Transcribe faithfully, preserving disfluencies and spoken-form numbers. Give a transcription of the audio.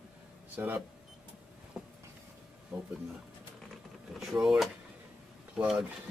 Set up, open the controller, plug.